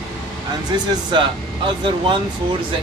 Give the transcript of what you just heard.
And this is the other one for the